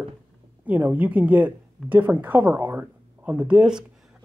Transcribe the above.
You know, you can get different cover art on the disc.